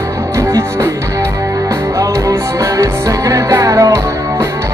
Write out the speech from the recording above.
Kytičky a úsmevy sekretárov.